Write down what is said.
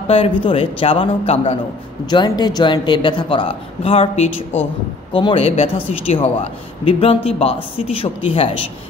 পায়ের ভিতরে চাবানো কামড়ানো, জয়েন্টে জয়েন্টে ব্যথা করা, ঘাড়, পিঠ ও কোমরে ব্যথা সৃষ্টি হওয়া, বিভ্রান্তি বা স্মৃতিশক্তি হ্রাস।